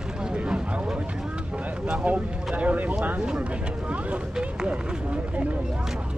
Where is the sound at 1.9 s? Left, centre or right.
Right.